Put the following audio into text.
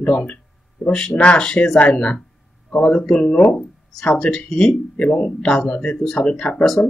Don't. এবং না, সে যায় না, কমাযুক্ত নো, সাবজেক্ট হি এবং ডাজ not, যেহেতু subject third person.